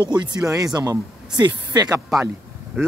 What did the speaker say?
Poko itil anyen zanmanm. Se fè k ap pale.